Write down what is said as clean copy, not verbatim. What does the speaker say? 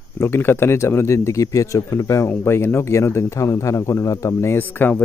Login ka·atani ja·manode indake page open ong·baigenok. Iano dingtang dingtangrangko nikna gita man·enga. Skanggipa.